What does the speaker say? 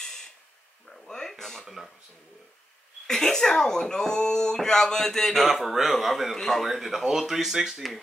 Bro, what? Yeah, I'm about to knock on some wood. He said I want no drama today. Nah, for real. I've been in the car where it did the whole 360.